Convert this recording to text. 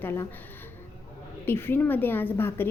त्याला टिफिनमध्ये आज भाकरी.